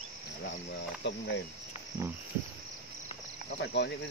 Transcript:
Làm tông nền. Ừ. Nó phải có những cái.